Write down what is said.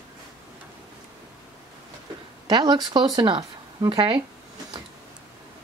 That looks close enough, okay?